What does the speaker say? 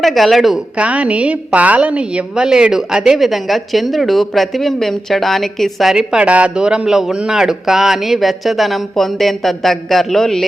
చూడగలడు, కానీ పాలను ఇవ్వలేడు. అదేవిధంగా చంద్రుడు ప్రతిబింబించడానికి సరిపడా దూరంలో ఉన్నాడు, కానీ వెచ్చదనం పొందేంత దగ్గరలో.